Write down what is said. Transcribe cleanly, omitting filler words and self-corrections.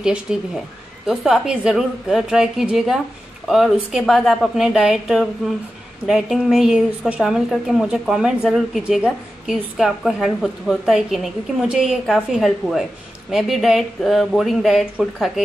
Tasty भी है। दोस्तों आप ये ज़रूर ट्राई कीजिएगा और उसके बाद आप अपने डाइटिंग में ये उसको शामिल करके मुझे कमेंट ज़रूर कीजिएगा कि उसका आपको हेल्प होता है कि नहीं, क्योंकि मुझे ये काफ़ी हेल्प हुआ है। मैं भी boring diet food खा के।